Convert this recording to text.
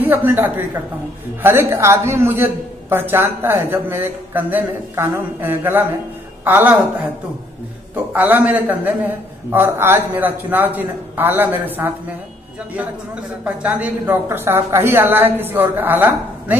ही अपनी डॉक्टरी करता हूँ। हर एक आदमी मुझे पहचानता है जब मेरे कंधे में, कानों में, गला में आला होता है तो आला मेरे कंधे में है और आज मेरा चुनाव चिन्ह आला मेरे साथ में है। ये दोनों से पहचान रही है कि डॉक्टर साहब का ही आला है, किसी और का आला नहीं।